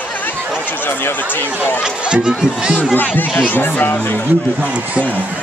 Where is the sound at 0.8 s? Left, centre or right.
Left.